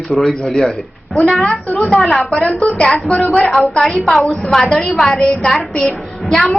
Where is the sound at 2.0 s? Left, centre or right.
Centre.